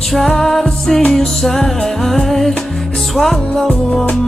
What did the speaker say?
Try to see your side and swallow all.